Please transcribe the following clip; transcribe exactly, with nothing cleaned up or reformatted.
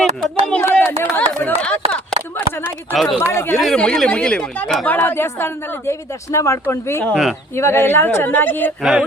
ಧನ್ಯವಾದಗಳು. ತುಂಬಾ ಚೆನ್ನಾಗಿತ್ತು. ಹೌದು. ಇರಿ, ಇರಿ, ಮುಗಿಲಿ ಮುಗಿಲಿ ಮುಗಿಲಿ. ಹಾ. ಕಬ್ಬಾಳ ದೇವಸ್ಥಾನದಲ್ಲಿ ದೇವಿ ದರ್ಶನ ಮಾಡ್ಕೊಂಡ್ವಿ. ಇವಾಗ ಎಲ್ಲಾರು ಚೆನ್ನಾಗಿ.